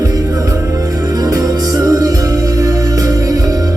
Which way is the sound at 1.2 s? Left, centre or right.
Right.